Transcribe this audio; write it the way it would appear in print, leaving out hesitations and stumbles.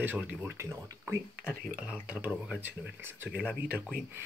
Dai soliti volti noti. Qui arriva l'altra provocazione, perché nel senso che la vita qui